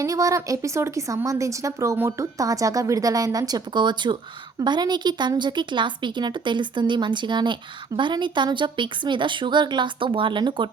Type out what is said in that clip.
శనివారం ఎపిసోడ్కి సంబంధించిన ప్రోమో 2 తాజాగా విడుదలైందని చెప్పుకోవచ్చు. భరణికి తనుజకి క్లాస్ పీకినట్టు తెలుస్తుంది మంచిగానే. భరణి తనుజ పిక్స్ మీద షుగర్ గ్లాస్తో వాళ్ళను.